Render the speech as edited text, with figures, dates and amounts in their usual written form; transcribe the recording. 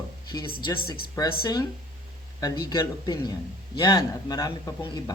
He is just expressing a legal opinion. Yan, at marami pa pong iba.